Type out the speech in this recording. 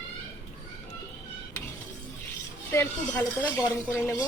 তেল খুব ভালো করে গরম করে নেব।